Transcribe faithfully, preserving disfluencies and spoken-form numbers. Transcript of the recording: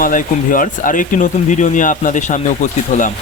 আলাইকুম ভিউয়ার্স, আরও একটি নতুন ভিডিও নিয়ে আপনাদের সামনে উপস্থিত হলাম।